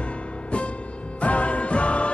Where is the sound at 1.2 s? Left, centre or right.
Left.